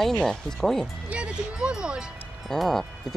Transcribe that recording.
Είναι, η κόρη. Ja, dat is mijn moeder. Ah.